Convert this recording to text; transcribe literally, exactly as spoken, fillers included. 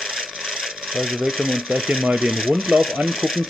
Also können wir uns gleich hier mal den Rundlauf angucken.